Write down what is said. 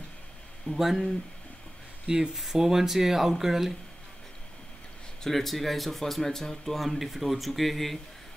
1 ये 4-1 से आउट कर डाले। So let's see guys, so first match है तो हम डिफीट हो चुके हैं।